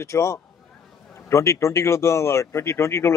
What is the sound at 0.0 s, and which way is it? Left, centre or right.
Speech, left.